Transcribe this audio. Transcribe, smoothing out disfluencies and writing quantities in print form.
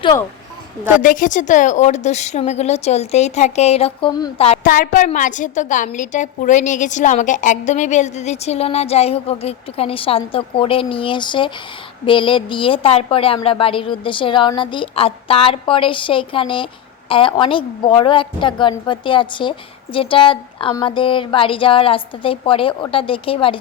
তো দেখেছো তো ওর দুষ্টুমিগুলো চলতেই থাকে এরকম। তারপর মাঝে তো গামলিটা পুরোই নিয়ে গেছিলো, আমাকে একদমই বেলতে দিচ্ছিল না। যাই হোক, ওকে একটুখানি শান্ত করে নিয়ে এসে বেলে দিয়ে তারপরে আমরা বাড়ির উদ্দেশ্যে রওনা দিই। আর তারপরে সেইখানে অনেক বড় একটা গণপতি আছে, যেটা আমাদের বাড়ি যাওয়ার রাস্তাতেই পড়ে, ওটা দেখেই বাড়ি।